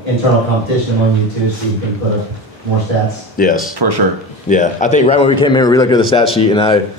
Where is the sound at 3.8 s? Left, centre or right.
Right.